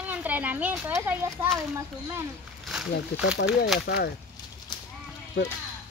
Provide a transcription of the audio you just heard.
En entrenamiento, esa ya sabe más o menos. La que está parida ya sabe. Pero,